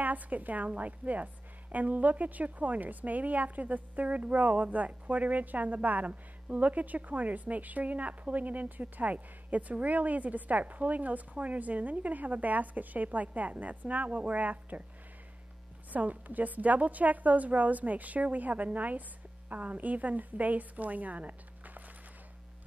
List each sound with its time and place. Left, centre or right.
0.0 s a woman's voice: right
15.9 s a woman's voice: right